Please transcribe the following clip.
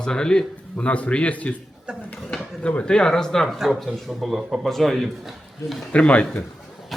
Взагалі у нас в реєстрі. Давайте я роздам хлопцям, що було, побажаю їм. Тримайте.